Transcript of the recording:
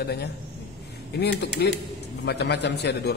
Adanya. Ini untuk klip bermacam-macam sih, ada.